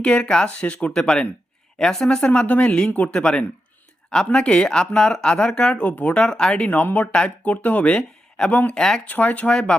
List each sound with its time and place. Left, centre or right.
0.0 s speech: centre
0.9 s speech: centre
5.8 s speech: left
6.1 s speech: centre
8.7 s speech: centre
9.0 s speech: left
9.5 s speech: centre